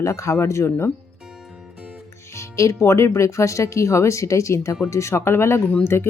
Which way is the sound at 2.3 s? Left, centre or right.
Left.